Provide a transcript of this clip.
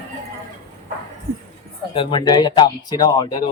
तर मंडळी, आता आमची ना ऑर्डर.